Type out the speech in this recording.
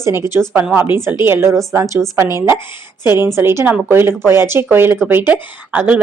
இன்னைக்கு சூஸ் பண்ணுவோம் அப்படின்னு சொல்லிட்டு எல்லோ ரோஸ் தான் சூஸ் பண்ணியிருந்தேன். சரின்னு சொல்லிட்டு நம்ம கோயிலுக்கு போயாச்சு. கோயிலுக்கு போயிட்டு அகல்.